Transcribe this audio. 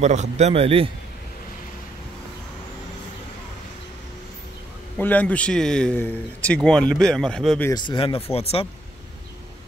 برا خدامه عليه. ولا عنده شي تيغوان للبيع مرحبا به، يرسلها لنا في واتساب.